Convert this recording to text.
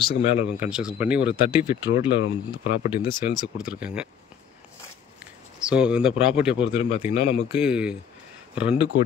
வருஷத்துக்கு மேலே இருக்கும் கன்ஸ்ட்ரக்ஷன் பண்ணி. ஒரு 30 ஃபீட் ரோட்டில் வந்து ப்ராப்பர்ட்டி வந்து சேல்ஸுக்கு கொடுத்துருக்காங்க. ஸோ இந்த ப்ராப்பர்ட்டியை பொறுத்தவரைக்கும் பார்த்திங்கன்னா நமக்கு 2 கோடி.